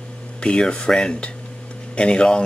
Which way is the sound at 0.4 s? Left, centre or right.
Centre.